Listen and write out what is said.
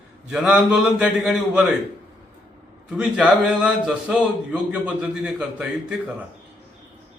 जनआंदोलन त्या ठिकाणी उभं राहील. तुम्ही ज्या वेळेला जसं योग्य पद्धतीने करता येईल ते करा.